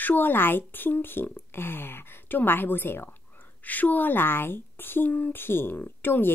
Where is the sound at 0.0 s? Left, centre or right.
Left.